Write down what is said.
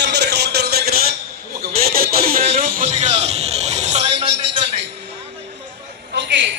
Number counter దగ్గర ఒక vehicle పడిపోయారు, కొద్దిగా సాయం అందించండి. ఓకే.